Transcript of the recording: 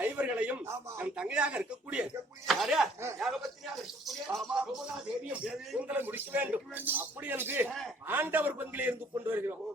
ஐவர்களையும் நம் தங்கையாக இருக்கக்கூடிய யாகபத்தினியாக இருக்கக்கூடிய திரௌபதா தேவியும் உங்களை முடிக்க வேண்டும் அப்படி என்று ஆண்டவர் பங்கிலே இருந்து கொண்டு வருகிறோம்.